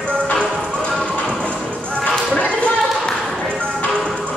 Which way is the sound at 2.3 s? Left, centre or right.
Left.